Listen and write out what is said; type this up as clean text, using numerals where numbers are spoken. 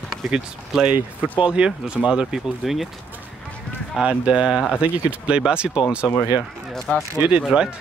You could play football here. There's some other people doing it. And I think you could play basketball somewhere here. Yeah, basketball. You did, right?